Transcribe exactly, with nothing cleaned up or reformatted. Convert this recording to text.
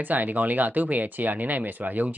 ဆိုင်ဒီကောင်လေးကသူ့ဖေရဲ့ခြေရာနင်းနိုင်မယ်ဆိုတာယုံကြည်